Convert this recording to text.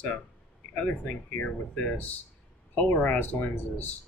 So the other thing here with this, polarized lenses.